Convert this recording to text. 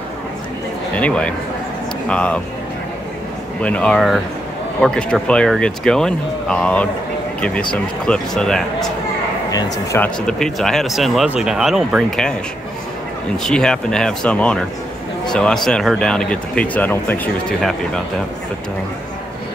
Anyway, when our orchestra player gets going, I'll give you some clips of that and some shots of the pizza. I had to send Leslie down. I don't bring cash, and she happened to have some on her, so I sent her down to get the pizza. I don't think she was too happy about that, but.